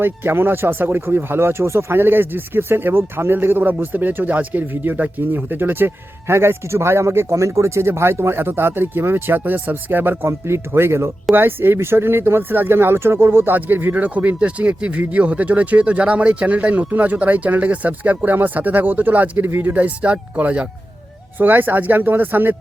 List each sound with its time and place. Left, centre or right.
0.0 s speech: right
10.2 s speech: right
19.7 s speech: right
21.3 s speech: right